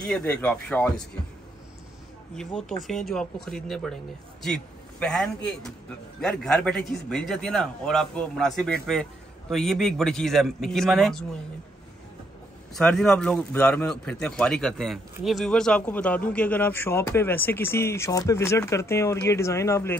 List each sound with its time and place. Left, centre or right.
0.0 s a man's voice: centre
2.3 s a man's voice: centre
12.7 s a man's voice: centre